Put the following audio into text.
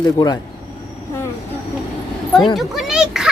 গোড়ায়। হ্যাঁ, ওইটুকুনি।